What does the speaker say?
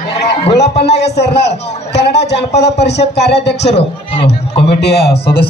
ಗುಳಪ್ಪಣ್ಣ S ಎರ್ನಾಳ್, Kannada ಜಾನಪದ ಪರಿಷತ್ ಕಾರ್ಯಾಧ್ಯಕ್ಷರು. ಕಮಿಟಿಯ ಸದಸ್ಯ.